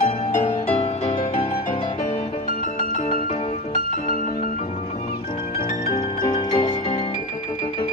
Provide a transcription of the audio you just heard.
(no speech)